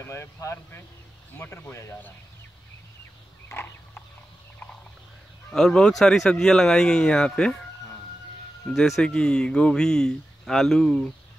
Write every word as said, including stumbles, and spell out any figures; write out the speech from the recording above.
हमारे फार्म पे मटर बोया जा रहा है। और बहुत सारी सब्जियां लगाई गई हैं यहाँ पे, जैसे कि गोभी, आलू।